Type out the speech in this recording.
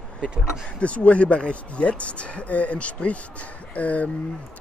Bitte. Das Urheberrecht jetzt entspricht